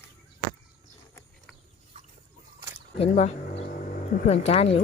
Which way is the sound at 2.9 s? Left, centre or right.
Left.